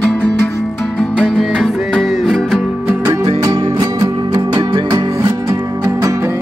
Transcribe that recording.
When they said, repent, repent, repent.